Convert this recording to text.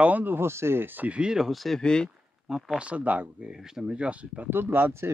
Onde você se vira, você vê uma poça d'água, que é justamente o açude. Para todo lado você